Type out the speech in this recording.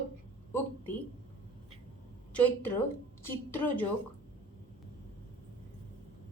উক্তি, চৈত্র চিত্রযোগ।